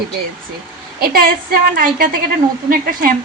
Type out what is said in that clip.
পেয়েছি। এটা এসছে আমার নাইকা থেকে, একটা নতুন একটা শ্যাম্পু।